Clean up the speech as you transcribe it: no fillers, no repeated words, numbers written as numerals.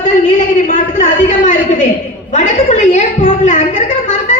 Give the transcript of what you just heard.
நீலகிரி மாவட்டத்துல அதிகமா இருக்குது. வடக்குக்குள்ள ஏன் போகல? அங்க இருக்கிற மரம்.